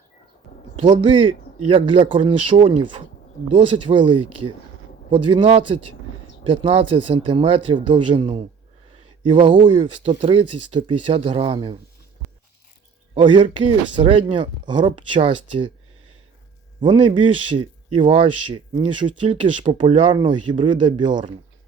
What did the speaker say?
Плоди, як для корнішонів, досить великі, по 12-15 см довжину і вагою в 130-150 грамів. Огірки середньогоробчасті, вони більші і важчі, ніж у стільки ж популярного гібрида Бьорн.